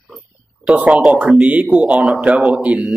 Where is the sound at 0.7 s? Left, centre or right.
Right.